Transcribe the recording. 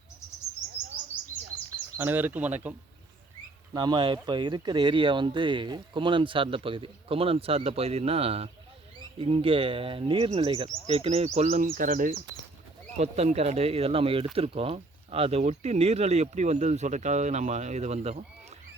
அனைவருக்கும் வணக்கம். நாம் இப்போ இருக்கிற ஏரியா வந்து குமணன் சார்ந்த பகுதி. குமணன் சார்ந்த பகுதினா இங்கே நீர்நிலைகள் ஏற்கனவே கொல்லன் கரடு, கொத்தன் கரடு இதெல்லாம் நம்ம எடுத்திருக்கோம். அதை ஒட்டி நீர்நிலை எப்படி வந்ததுன்னு சொல்கிறதுக்காக நம்ம இது வந்தோம்.